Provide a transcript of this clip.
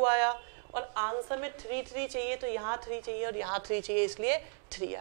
आया, और आंसर में 3 3 चाहिए तो यहाँ 3 चाहिए और यहाँ 3 चाहिए, इसलिए 3 आया।